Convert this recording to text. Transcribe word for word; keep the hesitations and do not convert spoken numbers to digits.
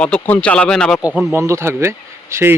কতক্ষণ চালাবেন আবার কখন বন্ধ থাকবে সেই।